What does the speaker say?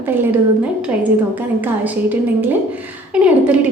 അപ്പോൾ എല്ലാവരും ഇതൊന്ന് ട്രൈ ചെയ്ത് നോക്കാം നിങ്ങൾക്ക് ആവശ്യമായിട്ടുണ്ടെങ്കിൽ. ഇനി അടുത്തൊരു.